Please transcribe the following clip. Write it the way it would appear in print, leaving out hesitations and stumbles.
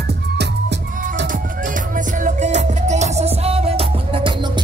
Es que yo me sé lo que ella cree que ya se sabe. Cuenta que no.